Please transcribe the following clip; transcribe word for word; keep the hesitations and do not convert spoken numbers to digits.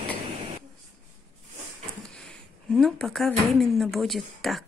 Ну, пока временно будет так.